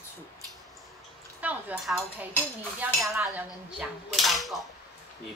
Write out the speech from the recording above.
醋，但我觉得还 OK，就是你一定要加辣椒跟姜，味道够。你。